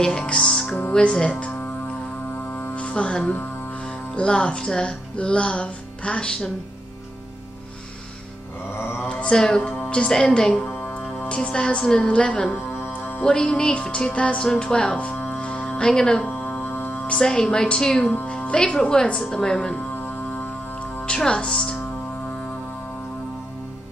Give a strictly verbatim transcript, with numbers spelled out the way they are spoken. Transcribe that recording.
Exquisite fun, laughter, love, passion. So, just ending two thousand eleven. What do you need for two thousand twelve? I'm gonna say my two favorite words at the moment. Trust.